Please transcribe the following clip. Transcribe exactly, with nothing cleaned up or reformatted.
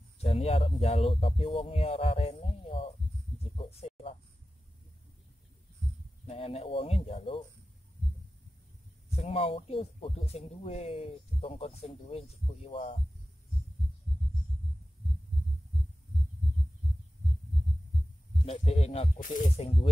Jane arep njaluk tapi wonge ora rene ya njikuk sik lah. Nek enek wonge njaluk. Sing mau ki kudu sing duwe, dikongkon sing duwe njikuk iwak. Nek dhek ngaku dhek sing duwe.